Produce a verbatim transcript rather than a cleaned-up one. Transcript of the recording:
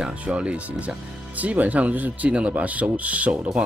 需要练习一下。基本上就是尽量的把手手的话。